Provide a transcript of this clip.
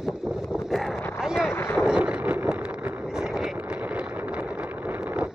Aïe aïe.